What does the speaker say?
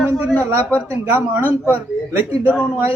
મંદિરના લાભાર્થી ગામ અણંદ પર લકી ડ્રોનું.